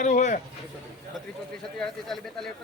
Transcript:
32, 34, 36, 38, 40, 42.